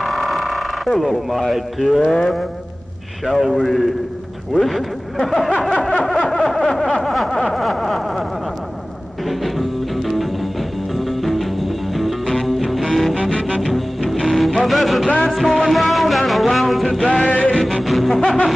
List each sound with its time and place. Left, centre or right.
0.0 s a sound: centre
2.0 s vehicle: centre
3.3 s music: centre
4.6 s speech: centre
5.6 s snicker: centre
6.1 s a sound: centre
9.4 s music: centre
13.3 s music: centre
13.6 s music: centre
17.2 s music: left
17.8 s music: centre